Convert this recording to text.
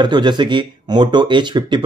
करते हो, जैसे कि मोटो Edge 50।